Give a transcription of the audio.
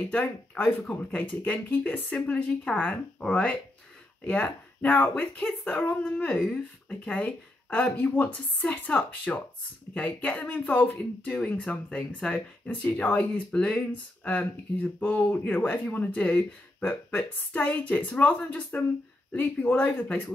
Don't overcomplicate it. Again, keep it as simple as you can, all right? Yeah. Now, with kids that are on the move, okay, you want to set up shots, okay? Get them involved in doing something. So in the studio, I use balloons. You can use a ball, you know, whatever you want to do, but stage it. So rather than just them leaping all over the place,